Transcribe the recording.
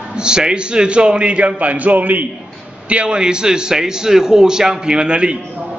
谁是作用力跟反作用力？第二个问题是谁是互相平衡的力？